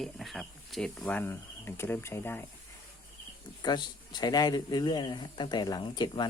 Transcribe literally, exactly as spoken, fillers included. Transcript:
นะครับ เจ็ด วันถึงจะเริ่มใช้ได้ ก็ใช้ได้เรื่อยๆนะฮะตั้งแต่หลัง เจ็ด วัน